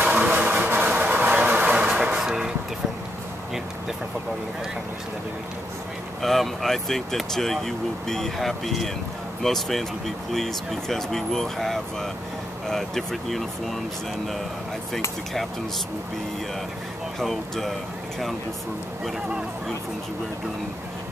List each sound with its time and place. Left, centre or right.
0.0 s a sound: right
1.8 s music: centre
6.2 s speech: centre
17.2 s speech: centre